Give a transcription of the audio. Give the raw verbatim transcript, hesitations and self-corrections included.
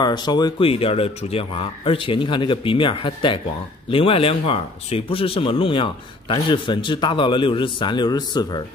稍微贵一点的竹节花，而且你看这个币面还带光。另外两块虽不是什么龙阳，但是分值达到了六十三、六十四分。